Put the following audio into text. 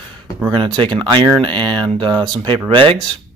We're going to take an iron and some paper bags.